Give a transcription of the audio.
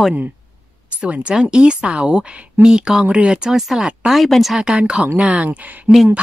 น ส่วนเจิ้งอี้เสา มีกองเรือโจรสลัดใต้บัญชาการของนาง